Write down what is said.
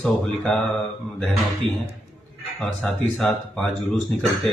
100 होलिका दहन होती हैं और साथ ही साथ 5 जुलूस निकलते।